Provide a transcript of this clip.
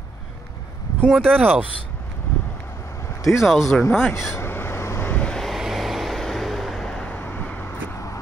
Who want that house? These houses are nice.